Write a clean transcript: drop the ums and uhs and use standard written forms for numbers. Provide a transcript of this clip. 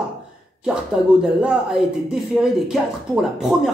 Cartago Della a été déféré des 4 pour la première